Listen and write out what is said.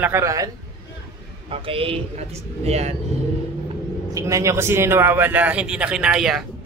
Lakaran. Okay, at ayan. Tingnan nyo kung sino yung nawawala, hindi na kinaya.